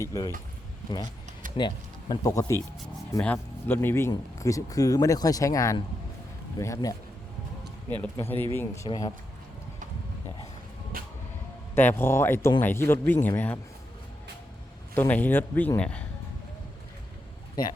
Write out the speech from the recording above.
เลยเห็นไหมเนี่ยมันปกติเห็นไหมครับรถไม่วิ่งคือไม่ได้ค่อยใช้งาน เห็นไหมครับเนี่ย รถไม่ค่อยได้วิ่งใช่ไหมครับ เนี่ย แต่พอไอ้ตรงไหนที่รถวิ่งเห็นไหมครับ ตรงไหนที่รถวิ่งเนี่ย